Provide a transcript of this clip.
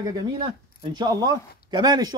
جميلة ان شاء الله. كمان الشغل.